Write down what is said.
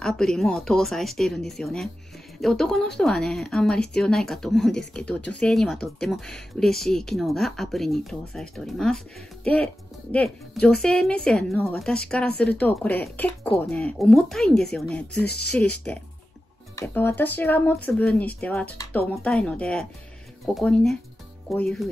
アプリも搭載しているんですよね。で、男の人はね、あんまり必要ないかと思うんですけど、女性にはとっても嬉しい機能がアプリに搭載しております。で、女性目線の私からすると、これ結構ね、重たいんですよね。ずっしりして。やっぱ私が持つ分にしてはちょっと重たいので、ここにね、こういう風